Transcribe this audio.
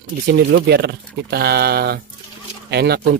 Di sini dulu biar kita enak.